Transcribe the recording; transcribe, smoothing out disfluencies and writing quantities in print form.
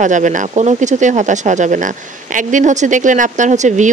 হওয়া যাবে না, কোনো কিছুতেই হতাশ হওয়া যাবে না। একদিন হচ্ছে দেখলেন আপনার হচ্ছে ভিউ।